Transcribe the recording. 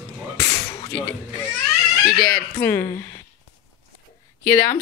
You're dead. You're dead. Boom. Yeah, I'm.